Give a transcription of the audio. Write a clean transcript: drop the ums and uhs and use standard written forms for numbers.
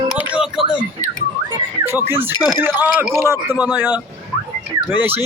Hadi bakalım. Çok hızlı. Aa, gol attı bana ya. Böyle şey.